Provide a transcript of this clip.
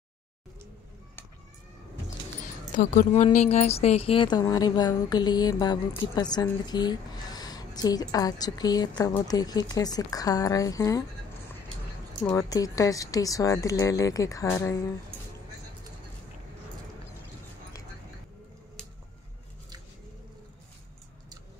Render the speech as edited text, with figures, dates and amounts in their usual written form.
तो good morning guys, देखिए तो हमारे बाबू के लिए बाबू की पसंद की चीज़ आ चुकी है। तो वो देखिए कैसे खा रहे हैं, बहुत ही टेस्टी स्वाद ले लेके खा रहे हैं।